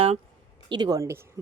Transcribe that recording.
ఇదిగోండి.